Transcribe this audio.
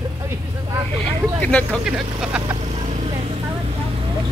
Kena kau, kena kau.